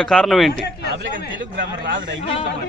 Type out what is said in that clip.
కారణం ఏంటి? తెలుగు గ్రామర్ రాదురా, ఇంగ్లీష్లో.